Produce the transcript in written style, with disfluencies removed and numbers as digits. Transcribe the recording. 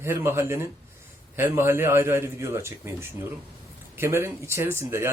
Her mahalleye ayrı ayrı videolar çekmeyi düşünüyorum. Kemerin içerisinde yani.